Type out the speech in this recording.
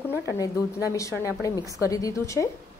Coconut અને દૂધના મિશ્રણને આપણે મિક્સ કરી દીધું છે.